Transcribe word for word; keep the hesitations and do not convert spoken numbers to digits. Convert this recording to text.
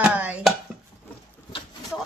Gusto ko.